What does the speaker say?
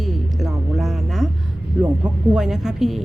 หล่อโบราณนะ หลวงพ่อกล้วยนะคะพี่